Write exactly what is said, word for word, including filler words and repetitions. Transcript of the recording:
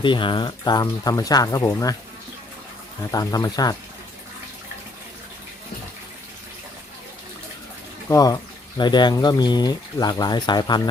ที่หาตามธรรมชาติครับผมนะ หาตามธรรมชาติ ก็ลายแดงก็มีหลากหลายสายพันธุ์